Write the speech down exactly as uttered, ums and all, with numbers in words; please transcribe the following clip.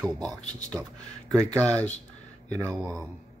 Toolbox and stuff. Great guys, you know, um,